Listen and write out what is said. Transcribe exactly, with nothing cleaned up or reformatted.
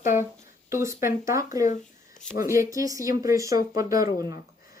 Туз пентаклів, якийсь їм прийшов подарунок.